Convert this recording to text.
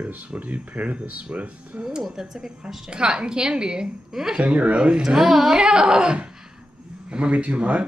What do you pair this with? Ooh, that's a good question. Cotton candy. Can you really? Yeah. That might be too much.